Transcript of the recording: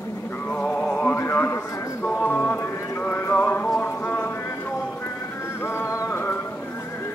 Gloria a Cristo, la vita e la forza di tutti i viventi.